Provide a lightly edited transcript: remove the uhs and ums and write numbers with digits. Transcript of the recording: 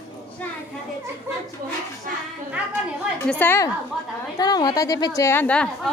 Niam Xaiv, tuaj noj mov tas ces pem tsev ntawd.